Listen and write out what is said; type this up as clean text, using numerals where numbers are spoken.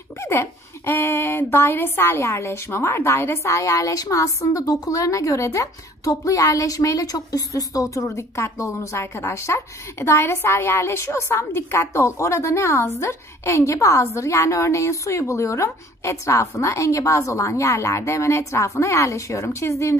Bir de dairesel yerleşme var. Dairesel yerleşme aslında dokularına göre de toplu yerleşmeyle çok üst üste oturur. Dikkatli olunuz arkadaşlar. Dairesel yerleşiyorsam dikkatli ol. Orada ne azdır? Engebe azdır. Yani örneğin suyu buluyorum. Etrafına engebe az olan yerlerde hemen etrafına yerleşiyorum. Çizdiğimde